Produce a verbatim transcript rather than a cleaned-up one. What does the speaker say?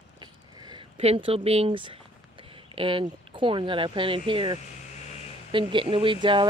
Pinto beans and corn that I planted here. Been getting the weeds out.